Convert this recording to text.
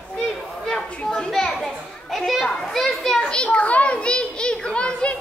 C'est pour bébé. Il grandit, il grandit.